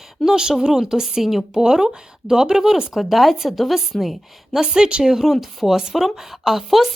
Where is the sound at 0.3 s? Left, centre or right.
Centre.